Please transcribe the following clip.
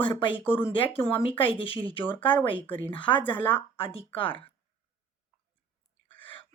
भरपाई करून द्या किंवा मी कायदेशीर हिच्यावर कारवाई करीन. हा झाला अधिकार.